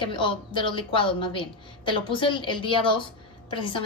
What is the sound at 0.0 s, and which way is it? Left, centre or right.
A woman's voice, centre.